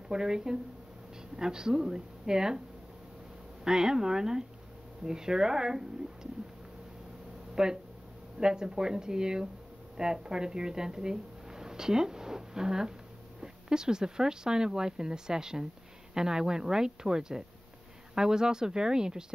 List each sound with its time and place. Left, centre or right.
0.1 s speech: centre
3.6 s speech: centre
7.5 s speech: centre